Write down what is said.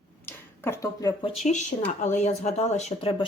Картопля почищена, але я згадала, що треба.